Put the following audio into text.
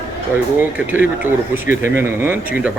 자, 이렇게 테이블 쪽으로 보시게 되면은 지금.